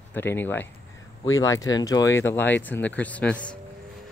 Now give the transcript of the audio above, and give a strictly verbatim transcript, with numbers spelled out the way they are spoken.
But anyway, we like to enjoy the lights and the Christmas.